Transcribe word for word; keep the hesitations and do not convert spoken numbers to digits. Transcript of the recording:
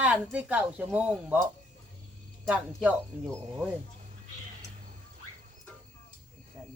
านที่เก้าชั่วโมงบ่ กั้งเจาะอยู่โอ้ย.